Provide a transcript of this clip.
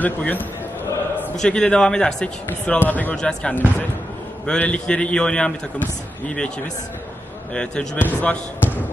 Bugün. Bu şekilde devam edersek üst sıralarda göreceğiz kendimizi. Böyle ligleri iyi oynayan bir takımız, iyi bir ekibiz. Tecrübemiz var.